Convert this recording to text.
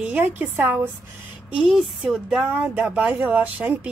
Терияки соус. И сюда добавила шампиньоны.